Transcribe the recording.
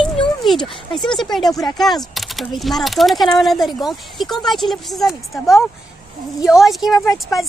Nenhum vídeo. Mas se você perdeu por acaso, aproveita e maratona o canal Ana Dorigon e compartilha pros seus amigos, tá bom? E hoje quem vai participar